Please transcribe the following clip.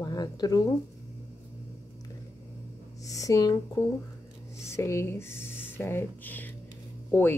4, 5, 6, 7, 8.